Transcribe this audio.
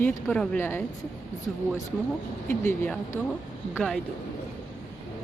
Відправляється з 8 і 9 гайду.